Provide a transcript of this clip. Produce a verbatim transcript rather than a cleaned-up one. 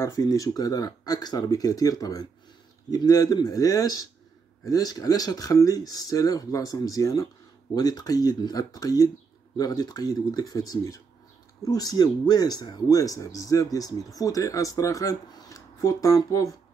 عارفينيش وكذا، راه أكثر بكثير طبعا. بنادم علاش علاش علاش تخلي ستة آلاف بلاصة مزيانه وغادي تقيد تقيد ولا غادي تقيد ولدك في هاد سميتو؟ روسيا واسعة واسعة بزاف ديال سميتو. فوت استراخان، فوت طامبوف.